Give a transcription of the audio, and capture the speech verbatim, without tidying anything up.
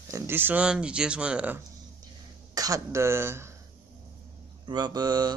And this one, you just wanna cut the rubber.